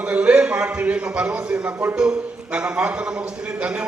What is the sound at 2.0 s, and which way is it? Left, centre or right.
A man's voice, centre.